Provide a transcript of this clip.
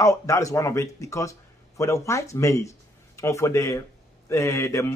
That is one of it, because for the white maize or for the